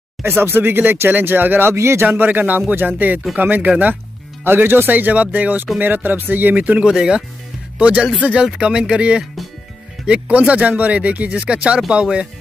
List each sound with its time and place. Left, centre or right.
0.4 s speech: right
2.0 s speech: right
4.5 s speech: right
5.1 s speech: right
6.5 s speech: right
6.8 s speech: right
7.8 s speech: right